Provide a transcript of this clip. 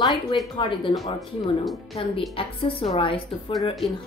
Lightweight cardigan or kimono can be accessorized to further enhance